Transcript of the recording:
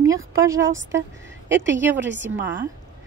Мех, пожалуйста. Это еврозима.